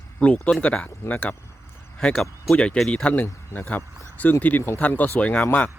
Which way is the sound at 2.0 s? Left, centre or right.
Centre.